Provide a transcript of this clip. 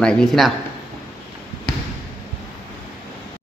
Này như thế nào.